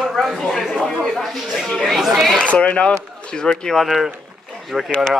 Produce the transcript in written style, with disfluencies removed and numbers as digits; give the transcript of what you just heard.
So right now she's working on her.